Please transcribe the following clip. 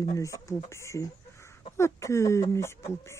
Tünüs Pupsi. A Tünüs Pupsi.